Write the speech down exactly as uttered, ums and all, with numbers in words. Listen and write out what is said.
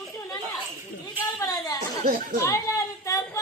நீ கவலைப்படாத. தாய்லாந்து.